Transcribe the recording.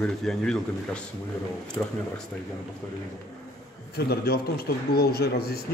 Говорит, я не видел, ты, мне кажется, симулировал. В 3 метрах стоит, я на повторе видел. Федор, дело в том, что было уже разъяснение.